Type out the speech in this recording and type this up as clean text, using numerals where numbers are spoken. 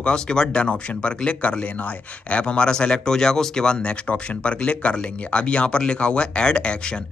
उसके बाद done option पर क्लिक कर लेना है। ऐप हमारा सेलेक्ट हो जाएगा। उसके बाद नेक्स्ट ऑप्शन पर क्लिक कर लेंगे। अब यहाँ पर लिखा हुआ है ऐड एक्शन।